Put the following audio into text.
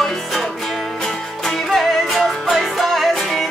Hizo bien y bellos paisajes.